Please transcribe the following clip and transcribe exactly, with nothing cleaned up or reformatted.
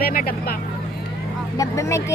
में डब्बा, डब्बे में।